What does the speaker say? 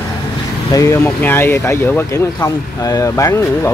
Thì một ngày tại dựa qua Kiểng Thông bán những loại.